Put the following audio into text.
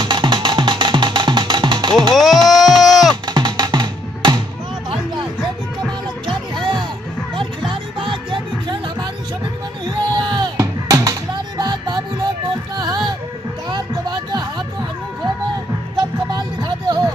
ओहो वाह भाई वाह, ये भी कमाल अच्छा दिखाया। पर खिलाड़ी बात, ये भी खेल हमारी समझ में नहीं आया। खिलाड़ी बात बाबू लोग बोलता है, तार दबा के हाथों अंगूठों में जब कमाल दिखाते हो।